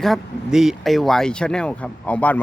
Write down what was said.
ครับ DIY Channel ครับเอาบ้าน